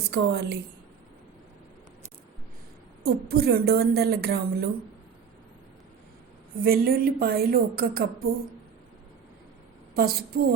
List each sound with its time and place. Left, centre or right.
0.1 s a woman's voice: right
3.0 s a woman's voice: right
6.6 s a woman's voice: right
9.9 s a woman's voice: right